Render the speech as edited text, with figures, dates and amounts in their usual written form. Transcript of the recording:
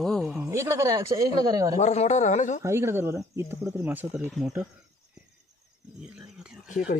इकडे करा, इकडे करा बरं. बराच मोठा राहा ना तो. हा, इकडे कर बरं. इथं कुठं तरी मासा तर एक मोठं. खेकडे.